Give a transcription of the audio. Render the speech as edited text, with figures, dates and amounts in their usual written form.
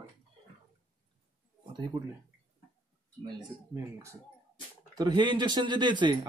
आता हे कुठले? मेल. तर हे इंजेक्शन जे द्यायचंय.